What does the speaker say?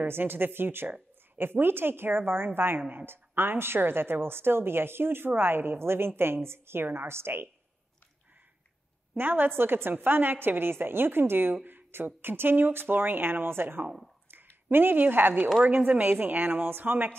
Into the future. If we take care of our environment, I'm sure that there will still be a huge variety of living things here in our state. Now let's look at some fun activities that you can do to continue exploring animals at home. Many of you have the Oregon's Amazing Animals Home Activities.